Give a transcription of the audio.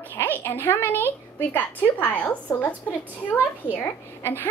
Okay, and how many? We've got two piles, so let's put a 2 up here. And how